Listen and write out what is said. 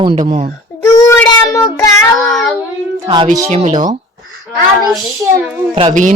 ఉండుము. దూరముగా. ఆ విషయములో ఆ విషయం. ప్రవీణుడవు.